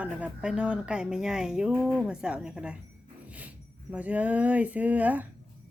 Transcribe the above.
แล้วก็ไปนอนใกล้แม่ใหญ่อยู่เมื่อเช้านี่ก็ได้ บ่เชื่อเอ้ยเสือ